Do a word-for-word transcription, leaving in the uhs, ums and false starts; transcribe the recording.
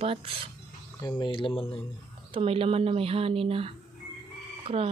Pots. Ay, may laman na yun. Ito may laman na, may honey na. Grabe.